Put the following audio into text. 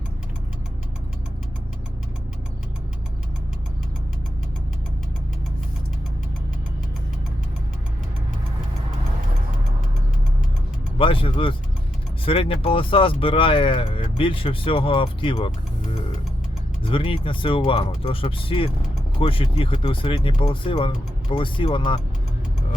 Бачите, тут середня полоса збирає більше всього автівок. Зверніть на це увагу, тому що всі хочуть їхати у середній полосі, вона.